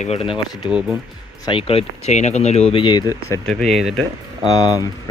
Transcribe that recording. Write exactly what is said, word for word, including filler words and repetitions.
ഇവിടുന്ന് കുറച്ച് ട്യൂബും സൈക്കിൾ ചെയിനൊക്കെ ഒന്ന് ലൂബ് ചെയ്ത് സെറ്റപ്പ് ചെയ്തിട്ട്.